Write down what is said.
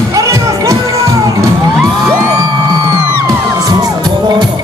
¡Arriba, Puebla!